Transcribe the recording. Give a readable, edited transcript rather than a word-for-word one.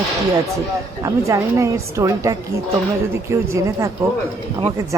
মূর্তি আছে। আমি জানি না এর স্টোরিটা কি, তোমরা যদি কেউ জেনে থাকো আমাকে।